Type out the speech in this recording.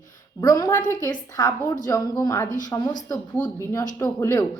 ব্রহ্মা থেকে স্থাবর জঙ্গম আদি সমস্ত ভূত বিনষ্ট হলেও।